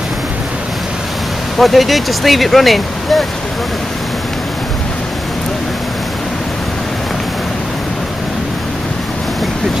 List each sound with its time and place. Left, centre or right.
1.6 s speech: centre